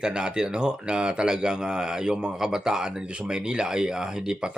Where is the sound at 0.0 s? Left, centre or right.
Right.